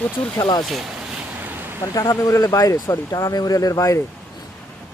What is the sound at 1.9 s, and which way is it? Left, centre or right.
Speech, left.